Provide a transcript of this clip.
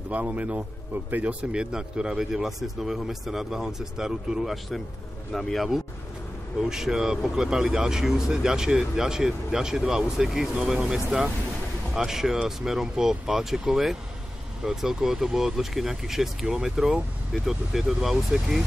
2/581, ktorá vedie vlastne z Nového Mesta nad Váhom cez Starú Turu až sem na Myjavu. Už poklepali ďalšie dva úseky z Nového Mesta až smerom po Palčekové. Celkovo to bolo v dĺžke nejakých 6 km, tieto dva úseky.